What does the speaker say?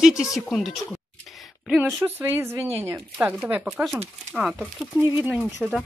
Ждите секундочку. Приношу свои извинения. Так, давай покажем. А, так тут не видно ничего, да?